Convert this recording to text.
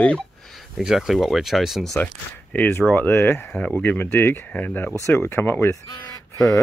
Exactly what we're chasing. So he is right there. We'll give him a dig and we'll see what we come up with.